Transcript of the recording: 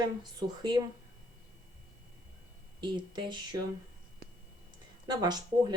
Сухим і те, що, на ваш погляд,